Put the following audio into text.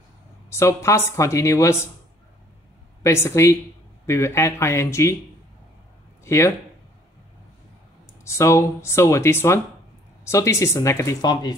So past continuous, basically we will add ing here. So will this one. So this is a negative form.